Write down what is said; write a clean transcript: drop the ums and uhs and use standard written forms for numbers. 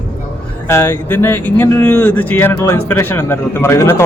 ഇതിന് ഇങ്ങനൊരു ഇത് ചെയ്യാനായിട്ടുള്ള ഇൻസ്പിറേഷൻ എന്തായിരുന്നു സത്യം പറയുക? ഇതിനെ?